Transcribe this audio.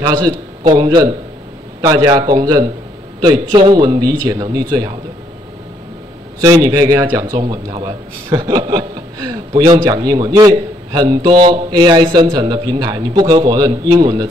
它是公认，大家公认对中文理解能力最好的，所以你可以跟他讲中文，好吗？不用讲英文，因为很多 AI 生成的平台，你不可否认英文的。